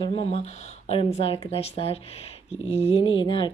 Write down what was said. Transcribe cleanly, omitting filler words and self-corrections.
Ama aramıza arkadaşlar yeni yeni.